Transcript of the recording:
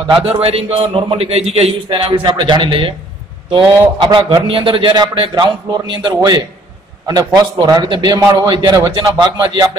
દાદર wiring normally કઈ જગ્યાએ use થાય એના વિશે આપણે જાણી લઈએ. તો આપણા ઘરની અંદર જ્યારે આપણે ગ્રાઉન્ડ ફ્લોરની અંદર હોઈએ અને ફર્સ્ટ ફ્લોર, આ રીતે બે માળ હોય ત્યારે વચ્ચેના ભાગમાં જે આપણે